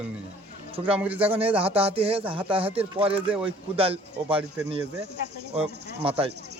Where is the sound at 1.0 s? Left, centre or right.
Centre.